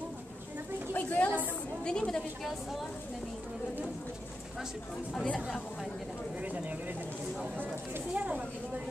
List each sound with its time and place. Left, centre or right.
0.9 s a sound: left
1.9 s a woman's voice: centre
5.1 s speech: left
8.1 s speech: right